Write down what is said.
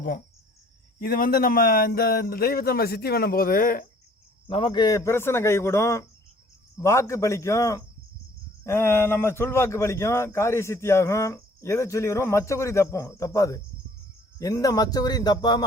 இது வந்து நம்ம இந்த இந்த தெய்வத்தை நம்ம சித்தி பண்ணும்போது நமக்கு பிரச்சனை கைகூடும், வாக்கு பலிக்கும், நம்ம சொல்வாக்கு பலிக்கும், காரிய சித்தியாகும். எதை சொல்லி வருவோம், மச்சக்குறி தப்பும், தப்பாது. எந்த மச்சக்குறியும் தப்பாமல்.